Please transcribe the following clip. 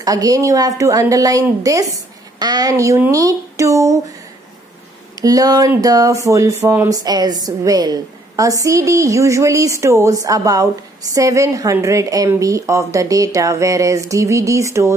Again, you have to underline this and you need to learn the full forms as well. A CD usually stores about 700 MB of the data, whereas DVD stores